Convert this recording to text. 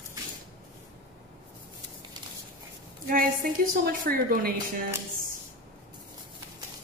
Guys, thank you so much for your donations.